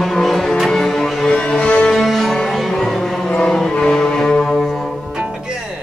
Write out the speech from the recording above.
Again.